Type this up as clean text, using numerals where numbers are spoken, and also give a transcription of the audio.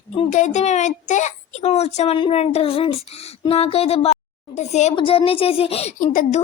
ఇంకైతే మేమైతే ఇక్కడ వచ్చామంటారు ఫ్రెండ్స్. నాకైతే బాగా సేపు జర్నీ చేసి ఇంత.